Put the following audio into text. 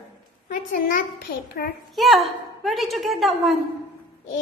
What's a nut paper? Yeah, where did you get that one?